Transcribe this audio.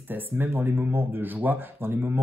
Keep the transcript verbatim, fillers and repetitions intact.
Même dans les moments de joie, dans les moments